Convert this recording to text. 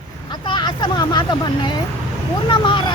आता असं माझं म्हणणं आहे, पूर्ण महाराष्ट्र.